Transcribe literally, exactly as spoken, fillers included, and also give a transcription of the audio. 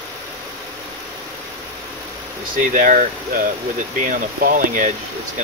You see there, uh, with it being on the falling edge, it's gonna